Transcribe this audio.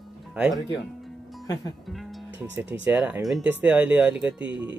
है। अरू के हुनु? ठिक छ, ठिक छ यार। हामी पनि त्यस्तै अहिले अलिकति।